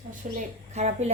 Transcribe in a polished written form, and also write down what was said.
আসলে খারাপই।